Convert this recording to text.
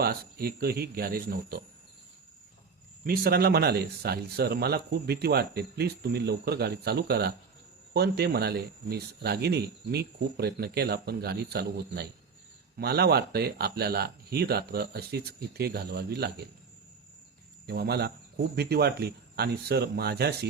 एकही गॅरेज नव्हतं. मी सरांना म्हणाले, "साहिल सर, मला खूप भीती वाटते, प्लीज तुम्ही लवकर गाडी चालू करा." पण ते म्हणाले, "मिस रागिनी, मी खूप प्रयत्न केला पण गाडी चालू होत नाही. मला वाटतंय आपल्याला ही रात्र अशीच इथे घालवावी लागेल." तेव्हा मला खूप भीती वाटली आणि सर माझ्याशी.